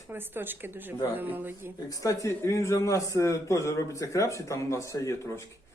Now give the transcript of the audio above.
Листочки дуже були молоді. І, кстати, він вже в нас теж робиться крепший, там у нас ще є трошки.